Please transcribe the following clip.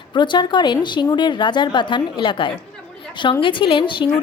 প্রচার করেন সিঙ্গুরের রাজারবাথান এলাকায়। সঙ্গে ছিলেন সিঙ্গুর।